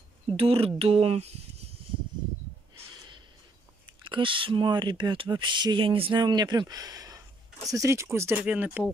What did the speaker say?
Дурдом. Кошмар, ребят, вообще, я не знаю, у меня прям... Смотрите, какой здоровенный паук.